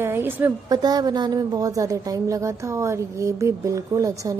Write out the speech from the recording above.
इसमें पता है बनाने में बहुत ज़्यादा टाइम लगा था और ये भी बिल्कुल अच्छा नहीं।